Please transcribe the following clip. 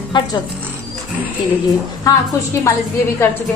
हट जाओ। ये देखिए, हाँ कुश की मालिश भी अभी कर चुके।